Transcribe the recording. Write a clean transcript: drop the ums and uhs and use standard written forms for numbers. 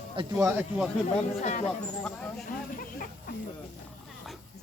ไอ้จัว ไอ้จัวขึ้นมา ไอ้จัวขึ้น